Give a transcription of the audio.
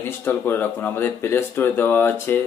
Install করে রাখুন। আমাদের প্লে স্টোরে দেওয়া আছে।